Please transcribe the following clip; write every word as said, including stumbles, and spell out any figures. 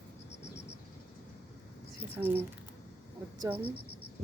세상에 어쩜.